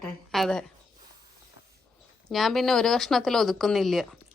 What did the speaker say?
അതെ, ഞാൻ പിന്നെ ഒരു കഷ്ണത്തിൽ ഒതുക്കുന്നില്ല.